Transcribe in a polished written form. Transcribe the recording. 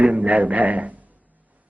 Ölümlerde.